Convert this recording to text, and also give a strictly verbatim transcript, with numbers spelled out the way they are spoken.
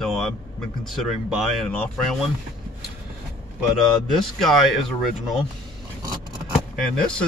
So I've been considering buying an off-brand one. But uh, this guy is original, and this